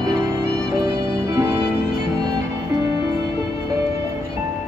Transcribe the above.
(no speech)